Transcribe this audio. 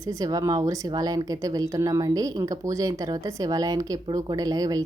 మా ఊరు శివాలయానికి అయితే వెళ్తున్నామండి. ఇంకా పూజ అయిన తర్వాత శివాలయానికి ఎప్పుడూ కూడా ఇలాగే.